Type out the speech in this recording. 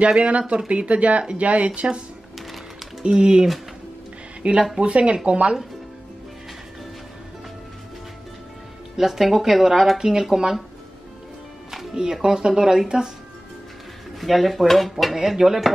Ya vienen las tortillitas ya hechas y las puse en el comal. Las tengo que dorar aquí en el comal. Y ya cuando están doraditas, ya le puedo poner. Yo le